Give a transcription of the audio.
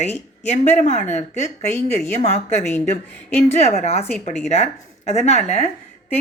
எம்பெருமானாருக்கு கைங்கரியம் ஆக்க வேண்டும் என்று அவர் ஆசைப்படுகிறார். அதனால்.